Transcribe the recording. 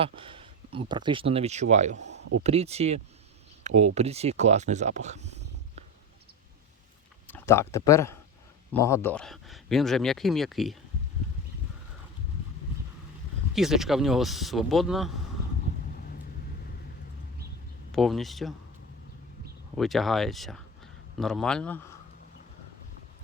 Практично не відчуваю. У Пріції класний запах. Так, тепер Могадор. Він вже м'який-м'який. Кісточка в нього свободна. Повністю. Витягається нормально.